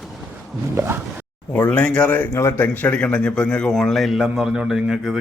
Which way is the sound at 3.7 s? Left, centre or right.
Centre.